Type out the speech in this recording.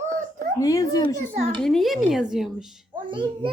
Ne yazıyormuş üstünde? Beni ye mi yazıyormuş?